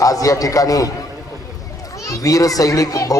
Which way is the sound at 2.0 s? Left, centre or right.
Left.